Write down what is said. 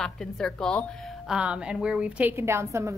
Stockton Circle, and where we've taken down some of